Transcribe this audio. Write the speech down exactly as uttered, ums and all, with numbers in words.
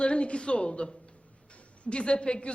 İkisi oldu. Bize pek.